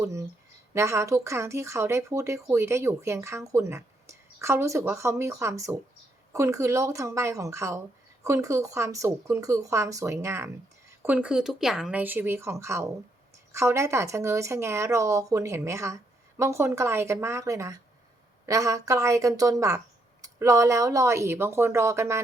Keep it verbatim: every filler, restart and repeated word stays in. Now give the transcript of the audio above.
คุณนะคะ ทุกครั้งที่เขาได้พูดได้คุยได้อยู่เคียงข้างคุณน่ะ เขารู้สึกว่าเขามีความสุข คุณคือโลกทั้งใบของเขา คุณคือความสุข คุณคือความสวยงาม คุณคือทุกอย่างในชีวิตของเขา เขาได้แต่ชะเง้อชะแง้รอคุณเห็นไหมคะ บางคนไกลกันมากเลยนะ นะคะ ไกลกันจนแบบ รอแล้วรออีก บางคนรอกันมา